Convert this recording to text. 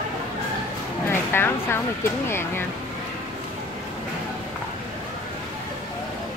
Này táo 69.000 nha.